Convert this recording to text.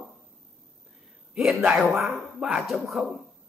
Hiện đại hóa 3.0.